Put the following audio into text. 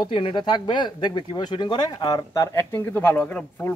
প্রতি ইউনিটে থাকবে, দেখবে কিভাবে শুটিং করে, আর তার অ্যাক্টিং কিন্তু ভালো, একদম ফুল।